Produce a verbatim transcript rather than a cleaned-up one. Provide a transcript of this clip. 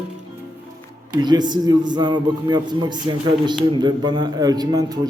Ücretsiz yıldızname bakımı yaptırmak isteyen kardeşlerim de bana Ercüment Hoca